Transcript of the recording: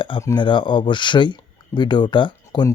আপনারা অবশ্যই ভিডিওটা।